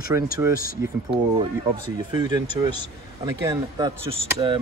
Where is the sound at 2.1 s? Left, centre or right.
Centre.